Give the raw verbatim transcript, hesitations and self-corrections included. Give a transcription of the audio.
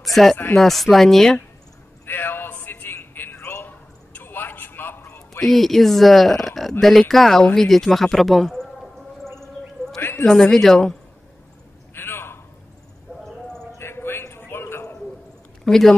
на слоне и издалека увидеть Махапрабху. И он увидел, увидел.